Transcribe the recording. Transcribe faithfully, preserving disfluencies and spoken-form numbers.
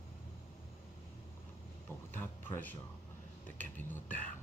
But without pressure, there can be no diamond.